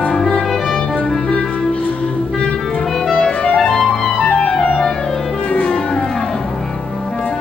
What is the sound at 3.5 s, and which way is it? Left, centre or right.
Clarinet, centre.